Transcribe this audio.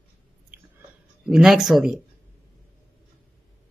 Vinayak Savadi.